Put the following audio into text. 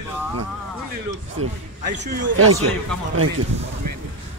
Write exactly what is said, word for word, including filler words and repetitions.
Ναι. I show you. Thank you. Thank you.